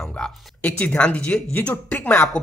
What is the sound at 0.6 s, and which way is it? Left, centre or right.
Speech, centre.